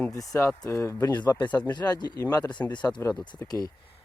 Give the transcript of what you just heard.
70, верніше 2,50 в міжряді і 1,70 м в ряду. Це такий.